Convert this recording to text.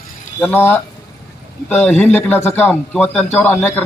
त्यांना इथं हीन लेखण्याचं काम किंवा त्यांच्यावर अन्याय करण्याचं.